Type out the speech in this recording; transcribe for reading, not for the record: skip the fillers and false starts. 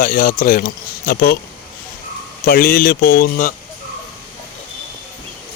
യാത്രയാണ്. അപ്പോൾ പള്ളിയിൽ പോകുന്ന.